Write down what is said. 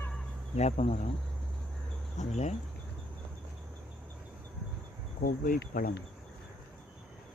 வேப்ப மரம், அதில் கொவ்வை பழம்.